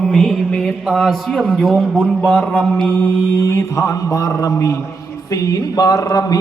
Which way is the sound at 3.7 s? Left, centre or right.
Left.